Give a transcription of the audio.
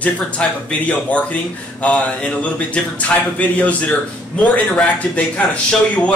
Different type of video marketing and a little bit different type of videos that are more interactive. They kind of show you what